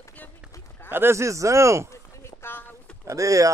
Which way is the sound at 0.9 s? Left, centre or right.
Right.